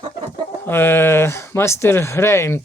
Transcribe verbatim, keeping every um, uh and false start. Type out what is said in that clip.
Е, Мастер Грейм.